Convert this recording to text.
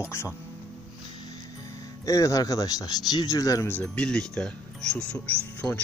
90. Evet arkadaşlar, civcivlerimizle birlikte şu son.